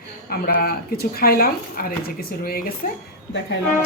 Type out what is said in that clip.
আমরা কিছু খাইলাম, আর এই যে কিছু রয়ে গেছে দেখাইলাম।